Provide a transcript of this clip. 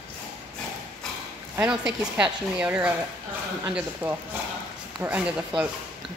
I don't think he's catching the odor of it from under the pool or under the float.